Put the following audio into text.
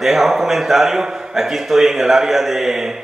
Deja un comentario. Aquí estoy en el área de